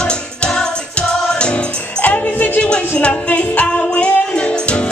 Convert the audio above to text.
Every situation I face, I win.